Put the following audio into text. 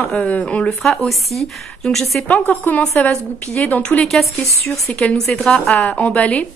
On le fera aussi. Donc je sais pas encore comment ça va se goupiller. Dans tous les cas, ce qui est sûr, c'est qu'elle nous aidera à emballer.